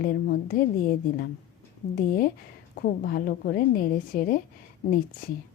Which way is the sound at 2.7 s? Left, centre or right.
Left.